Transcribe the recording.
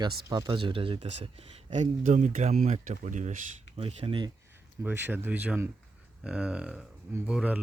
গাছ পাতা ঝরে যাইতেছে। একদমই গ্রাম্য একটা পরিবেশ। ওইখানে বৈশা দুইজন বুড়া।